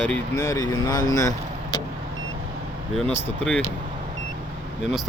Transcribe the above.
Рідне, оригінальне. 93, 90.